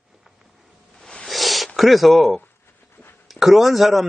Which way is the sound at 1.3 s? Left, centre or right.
Centre.